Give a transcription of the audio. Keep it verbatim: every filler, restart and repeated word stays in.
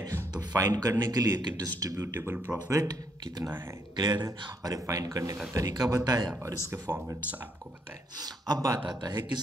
तो फाइंड करने के लिए कि डिस्ट्रीब्यूटेबल प्रॉफिट कितना है, क्लियर है। और ये फाइंड करने का तरीका बताया और इसके फॉर्मेट्स आपको बताए। अब बात आता है कि।